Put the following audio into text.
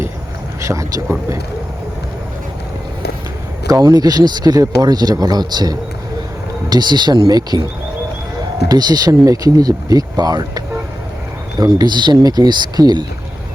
সাহায্য করবে। কমিউনিকেশন স্কিলের পরে যেটা বলা হচ্ছে decision making. Decision making is a big part এবং decision making skill.